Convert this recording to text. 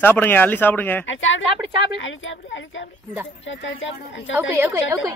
சாப்பிடுங்க, அள்ளி சாப்பிடுங்க. சாப்பிடு சாப்பிடு, அள்ளி சாப்பிடு, அள்ளி சாப்பிடு. இந்தா. Okay okay okay.